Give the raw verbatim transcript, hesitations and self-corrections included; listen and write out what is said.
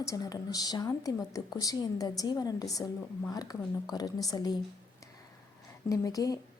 ಜನರನ್ನು ಶಾಂತಿ ಮತ್ತು ಖುಷಿಯಿಂದ ಜೀವನ ನಡೆಸಲು ಮಾರ್ಗವನ್ನು ಕರುಣಿಸಲಿ. ನಿಮಗೆ.